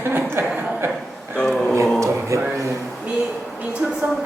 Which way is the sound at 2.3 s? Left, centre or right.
Right.